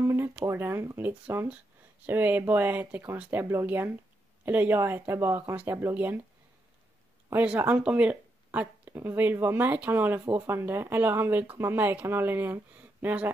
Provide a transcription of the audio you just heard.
På den och lite sånt. Så vi båda heter Konstiga bloggen. Eller jag heter bara Konstiga bloggen. Och det är så Anton vill vara med i kanalen fortfarande. Eller han vill komma med i kanalen igen. Men alltså.